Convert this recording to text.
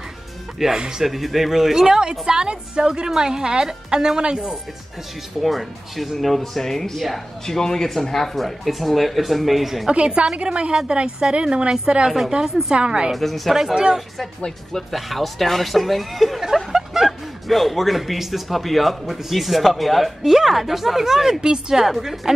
Yeah, you said they really. You know, it sounded so good in my head, and then when I. No, it's because she's foreign. She doesn't know the sayings. Yeah. She only gets them half right. It's hilarious. It's amazing. Okay, it sounded good in my head that I said it, and then when I said it, I was like, that doesn't sound right. No, it doesn't sound right. But I still. She said, like, flip the house down or something. No, we're going to beast this puppy up with the C7 Beast this puppy up? Yeah, there's nothing wrong with beast it up. Yeah, we're going to